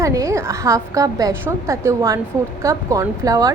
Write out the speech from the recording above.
এখানে half cup বেসন, তাতে 1/4 cup cornflour.